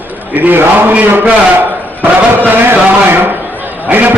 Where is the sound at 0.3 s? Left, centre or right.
Right.